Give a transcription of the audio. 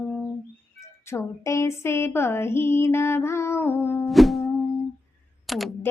छोटेसे बहीण भाऊ.